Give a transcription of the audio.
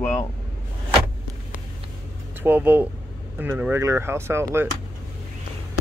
Well, 12 volt and then a regular house outlet.